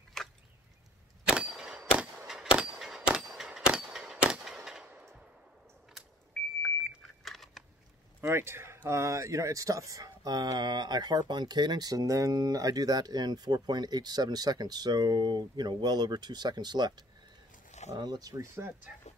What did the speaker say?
All right, you know, it's tough. I harp on cadence, and then I do that in 4.87 seconds, so, you know, well over 2 seconds left. Let's reset.